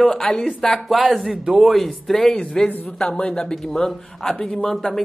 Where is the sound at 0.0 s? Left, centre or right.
Centre.